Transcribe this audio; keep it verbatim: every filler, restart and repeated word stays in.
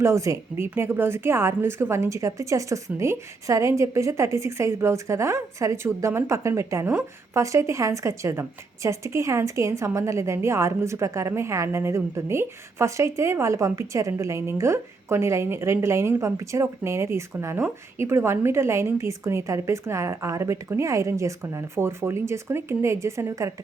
బ్లౌజే deep neck బ్లౌజ్కి arm లూజ్కి one inch కాపితే chest వస్తుంది. సరే అని చెప్పేసి thirty six size blouse కదా, సరే చూద్దామని పక్కన పెట్టాను. ఫస్ట్ అయితే హ్యాండ్స్ కట్ చేద్దాం. చెస్ట్కి హ్యాండ్స్కి ఏం సంబంధం లేదండి, ఆర్మ్ లూజ్ ప్రకారమే హ్యాండ్ అనేది ఉంటుంది. ఫస్ట్ అయితే వాళ్ళు పంపించారు రెండు లైనింగ్, కొన్ని లైనింగ్ రెండు లైనింగ్ పంపించారు, ఒకటి నేనే తీసుకున్నాను. ఇప్పుడు one metre lining తీసుకుని తడిపేసుకుని ఆరబెట్టుకుని ఐరన్ చేసుకున్నాను. ఫోర్ ఫోల్డింగ్ చేసుకుని కింద ఎడ్జెస్ అనేవి కరెక్ట్.